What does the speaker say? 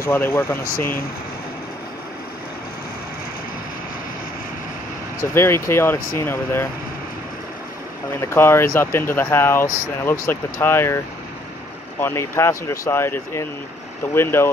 While they work on the scene. It's a very chaotic scene over there. I mean, the car is up into the house, and it looks like the tire on the passenger side is in the window.